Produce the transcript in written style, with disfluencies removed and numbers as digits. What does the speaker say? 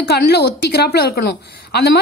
கண்ணில் ஒத்திக்கிறாப்புல இருக்கணும். அந்த மாதிரி.